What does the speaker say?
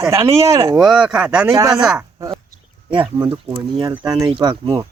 નહીં યાર. ઓવે, ખાધા નહીં પાછા. એ મને તો કોની હાલતા નહીં પાકમો.